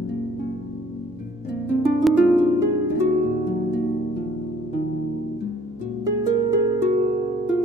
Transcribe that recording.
(no speech)